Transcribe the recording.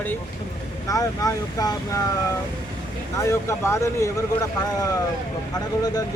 నా యొక్క బాధను ఎవరు కూడా పడకూడదని.